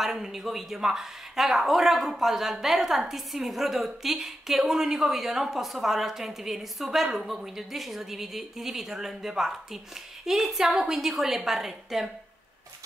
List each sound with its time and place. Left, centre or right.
0.0 s speech: centre